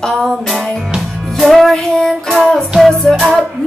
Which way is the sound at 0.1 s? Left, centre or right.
Centre.